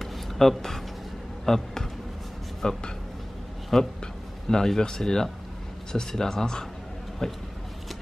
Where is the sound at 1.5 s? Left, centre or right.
Centre.